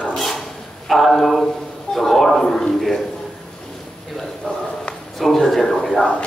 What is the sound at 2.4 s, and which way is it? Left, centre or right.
Speech, centre.